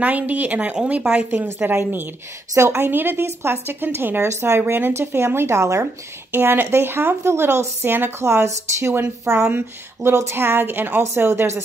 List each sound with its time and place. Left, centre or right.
0.0 s speech: right
1.3 s a woman's voice: right
2.5 s a woman's voice: right
2.8 s a woman's voice: right
5.6 s a woman's voice: right
6.3 s a woman's voice: right
8.2 s speech: right
9.5 s a woman's voice: right
11.0 s speech: right